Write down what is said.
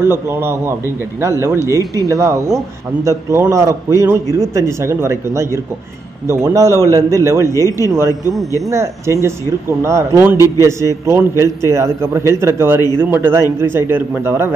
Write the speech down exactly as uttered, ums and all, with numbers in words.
Clone ஆகும் அப்படின்னு கேட்டிங்கன்னா லெவல் எயிட்டீனில் தான் ஆகும். அந்த க்ளோன் ஆகிற குயினும் இருபத்தஞ்சி செகண்ட் வரைக்கும் தான் இருக்கும். இந்த ஒன்றாவது லெவல்லேருந்து லெவல் எயிட்டீன் வரைக்கும் என்ன சேஞ்சஸ் இருக்கும்னா clone DPS, clone health, அதுக்கப்புறம் ஹெல்த் ரெக்கவரி, இது மட்டும் தான் இன்க்ரீஸ் ஆகிட்டே இருக்குமே தவிர.